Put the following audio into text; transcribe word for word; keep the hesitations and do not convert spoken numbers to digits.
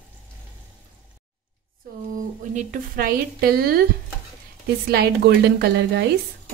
So we need to fry it till this light golden color, guys.